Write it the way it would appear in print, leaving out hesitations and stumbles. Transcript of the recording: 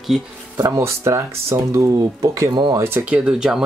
Aqui pra mostrar que são do Pokémon, ó. Esse aqui é do Diamante.